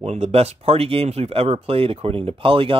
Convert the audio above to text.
One of the best party games we've ever played, according to Polygon.